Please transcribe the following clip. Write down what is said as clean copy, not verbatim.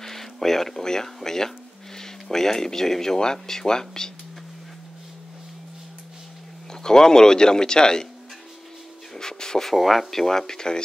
Oya, oya, oya, oya, ibyo wapi, wapi. Ukaba wamurogera mu cyayi? Fofo, wapi, wapi kabisa.